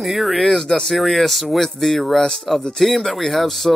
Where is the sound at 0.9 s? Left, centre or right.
Centre.